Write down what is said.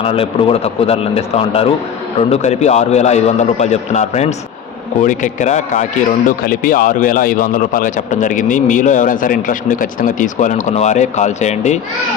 ఛానల్లో ఎప్పుడు కూడా తక్కువ ధరలు అందిస్తూ ఉంటారు. రెండు కలిపి 6,500 రూపాయలు చెప్తున్నారు ఫ్రెండ్స్. కోడి కక్కెర, కాకి రెండు కలిపి 6,500 రూపాయలుగా చెప్పడం జరిగింది. మీలో ఎవరైనా సరే ఇంట్రెస్ట్ ఉండి ఖచ్చితంగా తీసుకోవాలనుకున్న వారే కాల్ చేయండి.